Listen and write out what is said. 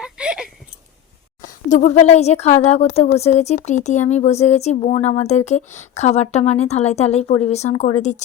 দুপুরবেলা এই যে খাওয়া দাওয়া করতে বসে গেছি, প্রীতি আমি বসে গেছি, বোন আমাদেরকে খাবারটা মানে থালায় থালায় পরিবেশন করে দিচ্ছে।